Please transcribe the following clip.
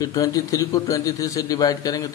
फिर 23 को 23 से डिवाइड करेंगे।